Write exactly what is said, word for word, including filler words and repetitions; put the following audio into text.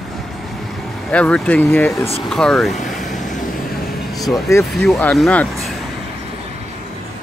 Everything here is curry. So if you are not